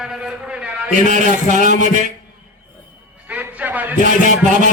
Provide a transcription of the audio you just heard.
येणाऱ्या काळामध्ये ज्या ज्या बाबा.